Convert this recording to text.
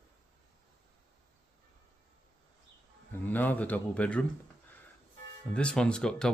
Another double bedroom. And this one's got double